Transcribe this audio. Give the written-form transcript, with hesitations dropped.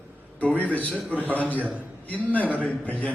ടൊവി വെച്ച് ഒരു പടം ചെയ്യാൻ. ഇന്ന് വരെ ഈ പയ്യൻ.